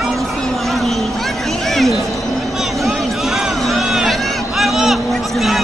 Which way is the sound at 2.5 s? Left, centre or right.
Centre.